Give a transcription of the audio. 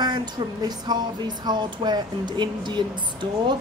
From this Harvey's Hardware and Indian store.